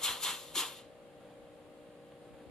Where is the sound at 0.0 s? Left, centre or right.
Centre.